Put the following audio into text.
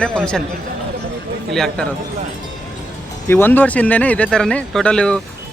Function ಇಲ್ಲಿ ಆಗ್ತಾ ಇರೋದು. ಈ ಒಂದು ವರ್ಷ ಹಿಂದೆನೇ ಇದೇ ಥರನೇ ಟೋಟಲ್.